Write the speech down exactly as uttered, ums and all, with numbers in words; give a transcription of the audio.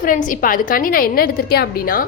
Friends, இப்போ அதுக்காண்டி நான் என்ன எடுத்திருக்கேன் அப்படின்னா.